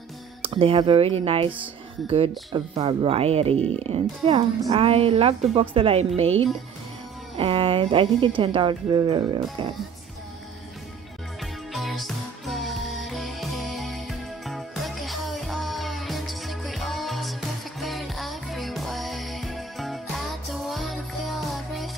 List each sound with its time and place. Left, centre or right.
0.4 s speech: centre
6.2 s speech: right
7.3 s speech: centre
11.7 s music: centre